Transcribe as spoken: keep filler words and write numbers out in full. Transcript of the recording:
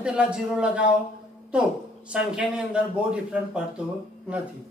તેટલા જીરો લગાવો તો સંખ્યાની અંદર બહુ ડિફરન્ટ પડતો નથી.